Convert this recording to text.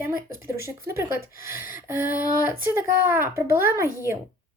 Теми з підручників. Наприклад, це така проблема є.